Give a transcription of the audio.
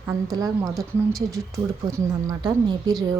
అంతలా మొదటి నుంచే జుట్టు ఊడిపోతుంది అనమాట. మేబీ.